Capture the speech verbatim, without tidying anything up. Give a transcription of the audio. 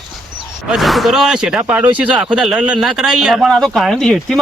હવે જતું કરો, આ શેઠા પાડોશી છો, આખો દા લડ લડ ના કરાય યાર. અલા, પણ આ તો કાયમથી હેઠથી.